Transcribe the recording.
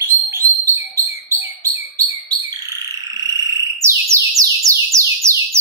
(no speech)